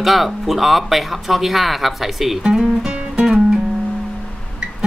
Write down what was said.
ก็ pull off ไปช่องที่ 5 ครับสาย 4